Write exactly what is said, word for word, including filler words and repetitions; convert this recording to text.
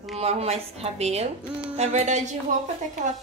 Vamos arrumar esse cabelo. Hum. Na verdade, roupa até que ela